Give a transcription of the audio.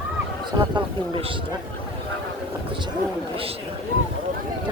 Salatalık 25 lira. Patlıcan 15 lira.